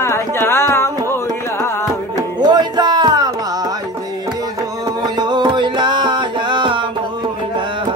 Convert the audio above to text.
হইলাম। ওই জ্বালাই যে হইলাম।